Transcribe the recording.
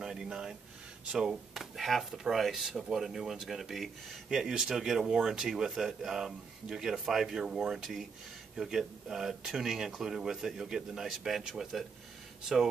So half the price of what a new one's going to be. Yet you still get a warranty with it. You'll get a 5-year warranty. You'll get tuning included with it. You'll get the nice bench with it. So.